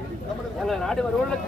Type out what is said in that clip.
எங்கள் நாடு வருவர்களுக்கு.